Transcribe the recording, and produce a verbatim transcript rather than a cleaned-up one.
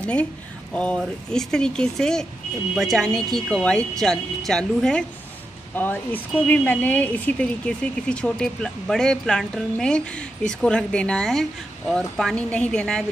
ने और इस तरीके से बचाने की कवायद चाल, चालू है। और इसको भी मैंने इसी तरीके से किसी छोटे प्ला, बड़े प्लांटर में इसको रख देना है और पानी नहीं देना है।